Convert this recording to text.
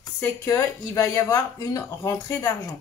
C'est qu'il va y avoir une rentrée d'argent.